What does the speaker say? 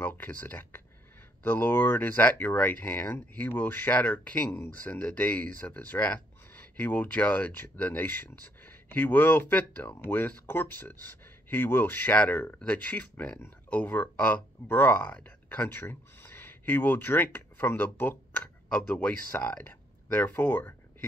Melchizedek. The Lord is at your right hand. He will shatter kings in the days of his wrath. He will judge the nations. He will fit them with corpses. He will shatter the chief men over a broad country. He will drink from the brook of the wayside. Therefore, he